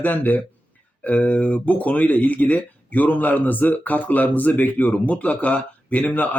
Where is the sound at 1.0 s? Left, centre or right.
Left.